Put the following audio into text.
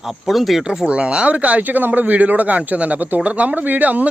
അപ്പോഴും തിയേറ്റർ ഫുള്ളാണ്. ആ ഒരു കാഴ്ചയൊക്കെ നമ്മുടെ വീഡിയോയിലൂടെ കാണിച്ചു തന്നെ. അപ്പോൾ തുടർ നമ്മുടെ വീഡിയോ അന്ന്.